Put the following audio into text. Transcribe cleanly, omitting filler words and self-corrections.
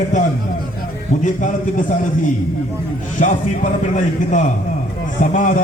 പുതിയ കാലത്തിന്റെ സാരഥി ഷാഫി പറമ്പിൽ നയിക്കുന്ന സമാധാന.